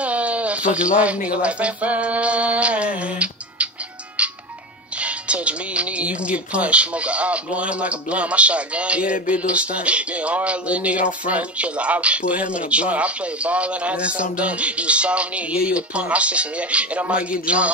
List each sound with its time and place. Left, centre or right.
0.0 s speech: right
4.2 s music: right
4.9 s speech: right